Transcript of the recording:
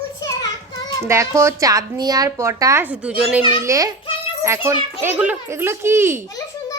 দেখো চাঁদনি আর পটাশ দুজনে মিলে এখন এগুলো এগুলো কি?